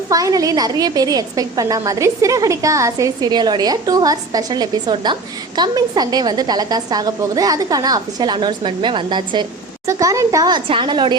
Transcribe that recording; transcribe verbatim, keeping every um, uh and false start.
Finally நிறைய பேர் expect பண்ண மாதிரி சிறகடிக்க ஆசை சீரியலோடைய two hours special episode தான் கம்மிங் சண்டே வந்து டெலகாஸ்ட் ஆக போகுது. அதுக்கான அஃபிஷியல் அனௌன்ஸ்மெண்ட்டுமே வந்தாச்சு. ஸோ கரண்ட்டாக சேனலோடைய.